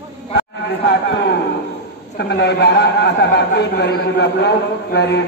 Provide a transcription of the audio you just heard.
Negeri 1 Semendawai Barat masa bakti 2020.